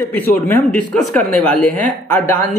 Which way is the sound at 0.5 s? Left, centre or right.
Centre.